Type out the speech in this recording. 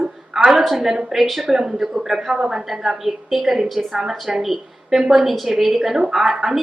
ఆలోచనలను ప్రేక్షకుల ముందుకు ప్రభావవంతంగా వ్యక్తీకరించే సామర్థ్యాన్ని పెంపొందించే వేదికను.